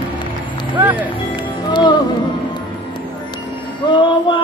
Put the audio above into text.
Oh, oh.